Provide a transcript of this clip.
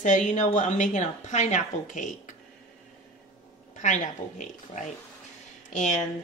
Said, you know what? I'm making a pineapple cake. Pineapple cake, right? And